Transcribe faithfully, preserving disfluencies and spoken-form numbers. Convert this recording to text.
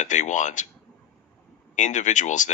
They want. Individuals.